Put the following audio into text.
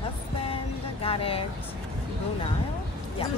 Husband got it Blue Nile? Yeah.